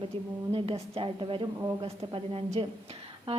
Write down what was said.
23 ഗസ്റ്റായിട്ട് വരും, ഓഗസ്റ്റ് 15.